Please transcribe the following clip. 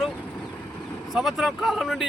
సంవత్సరం కాలం నుండి.